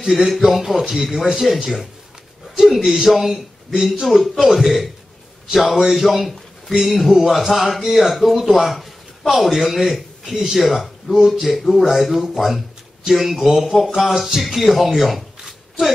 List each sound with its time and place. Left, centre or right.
0.0 s speech: centre